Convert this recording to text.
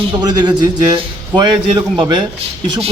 করে দেখেছি যে কয়ে যেরকমভাবে ইস্যু।